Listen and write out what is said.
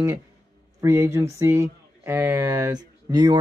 Free agency as New York.